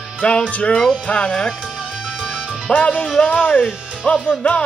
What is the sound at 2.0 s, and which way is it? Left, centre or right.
Music, left.